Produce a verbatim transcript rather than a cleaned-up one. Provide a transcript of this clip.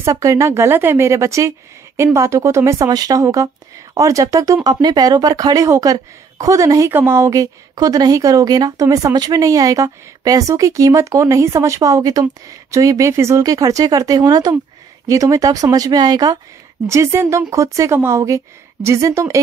सब करना गलत है मेरे बच्चे, इन बातों को तुम्हें समझना होगा। और जब तक तुम अपने पैरों पर खड़े होकर खुद नहीं कमाओगे, खुद नहीं करोगे ना, तुम्हें समझ में नहीं आएगा, पैसों की कीमत को नहीं समझ पाओगे तुम। जो ये बेफिजूल के खर्चे करते हो ना तुम, ये तुम्हें तब समझ में आएगा जिस दिन तुम खुद से कमाओगे, जिस दिन तुम एक।